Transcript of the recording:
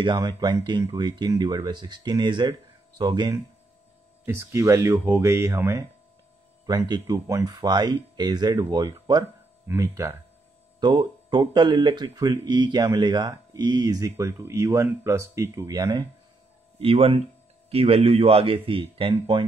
हमें 20 into 18 divide by 16 AZ। So again इसकी value हो गई हमें 22.5 AZ volt पर मीटर। तो total electric field E क्या मिलेगा, E is equal to E1 plus E2, यानी E1 की वैल्यू जो आगे थी 10.